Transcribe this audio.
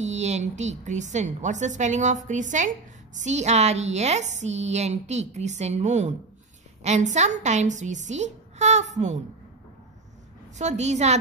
Crescent. What's the spelling of crescent? C-R-E-S-C-E-N-T, crescent moon. And sometimes we see half moon. So these are